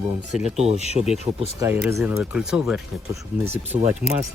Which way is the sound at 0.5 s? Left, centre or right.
Right.